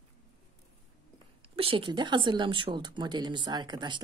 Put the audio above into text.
Bu şekilde hazırlamış olduk modelimizi arkadaşlar.